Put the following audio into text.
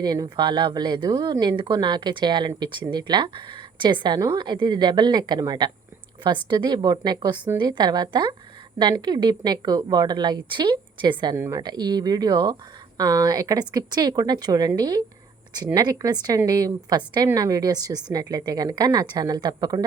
నేను ఫాలో అవ్వలేదు. ఎందుకో నాకే చేయాలనిపించింది, ఇట్లా చేశాను. అయితే ఇది డబల్ నెక్ అనమాట. ఫస్ట్ది బోట్ నెక్ వస్తుంది, తర్వాత దానికి deep neck border లాగా ఇచ్చి చేశాను అనమాట. ఈ వీడియో ఎక్కడ స్కిప్ చేయకుండా చూడండి. చిన్న రిక్వెస్ట్ అండి, ఫస్ట్ టైం నా వీడియోస్ చూస్తున్నట్లయితే కనుక నా ఛానల్ తప్పకుండా